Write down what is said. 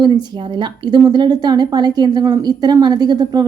ചോദ്യം ചെയ്യാറില്ല. ഇത് മുതലെടുത്താണ് പല കേന്ദ്രങ്ങളും ഇത്തരം അനധികൃത.